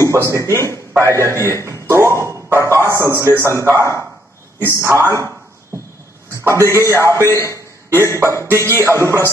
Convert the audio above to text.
उपस्थिति पाई जाती है। तो प्रकाश संश्लेषण का स्थान। अब देखिए यहाँ पे एक पत्ती की अनुप्रस्थ।